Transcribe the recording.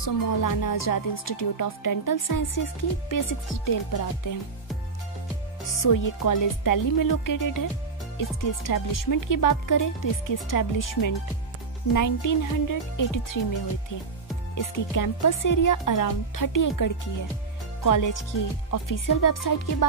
So Maulana Azad Institute of Dental Sciences की basic detail पर आते हैं। सो ये कॉलेज दिल्ली में लोकेटेड है। इसकी एस्टेब्लिशमेंट की बात करें तो इसकी एस्टेब्लिशमेंट 1983 में हुई थी। इसकी campus area around 30 एकड़ की है। कॉलेज की ऑफिशियल वेबसाइट की बात।